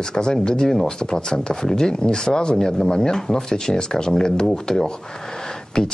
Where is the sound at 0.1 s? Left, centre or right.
Left.